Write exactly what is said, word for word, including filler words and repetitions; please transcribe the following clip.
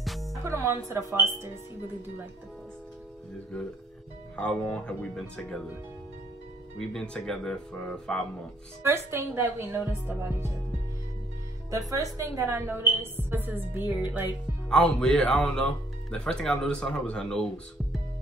I put him on to the Fosters. He really do like the Fosters. It's good. How long have we been together? We've been together for five months. First thing that we noticed about each other. The first thing that I noticed was his beard. Like, I'm weird. I don't know. The first thing I noticed on her was her nose.